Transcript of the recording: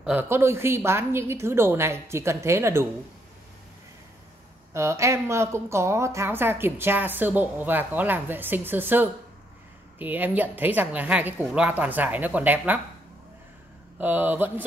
Có đôi khi bán những cái thứ đồ này chỉ cần thế là đủ. Em cũng có tháo ra kiểm tra sơ bộ và có làm vệ sinh sơ sơ, thì em nhận thấy rằng là hai cái củ loa toàn giải nó còn đẹp lắm. Vẫn.